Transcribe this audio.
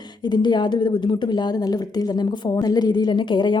ഇതിന്റെ യാതൊരുവിധ ബുദ്ധിമുട്ടുമില്ലാതെ നല്ല വൃത്തിയിൽ തന്നെ നമുക്ക് ഫോൺ നല്ല രീതിയിൽ തന്നെ കെയർ ചെയ്യാൻ.